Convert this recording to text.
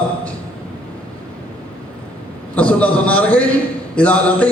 ரசூலுல்லாஹ் சொன்னார்கள், இதா.